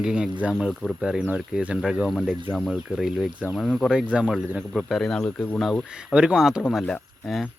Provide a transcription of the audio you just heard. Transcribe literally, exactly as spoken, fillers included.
എക്സാമുകൾക്ക് prepare ചെയ്യുന്നവർക്ക്, central government എക്സാമുകൾക്ക്, railway exam, അങ്ങനെ കുറേ എക്സാമുകളുണ്ട്. ഇതിനൊക്കെ പ്രിപ്പയർ ചെയ്യുന്ന ആളുകൾക്ക് ഗുണമാവും. അവർക്ക് മാത്രമൊന്നുമല്ല.